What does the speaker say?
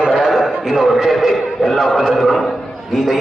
கிடையாது. இந்த ஒரு விஷயத்தை எல்லா உபனிஷத்துகளும் கீதை.